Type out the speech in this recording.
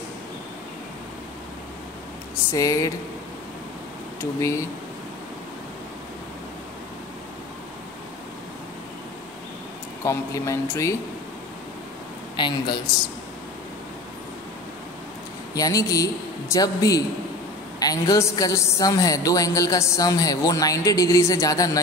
Said to be complementary angles. यानी कि जब भी एंगल्स का जो सम है, दो एंगल का सम है, वो 90 डिग्री से ज़्यादा।